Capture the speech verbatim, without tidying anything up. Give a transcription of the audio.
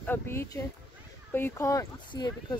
A beach, but you can't see it because.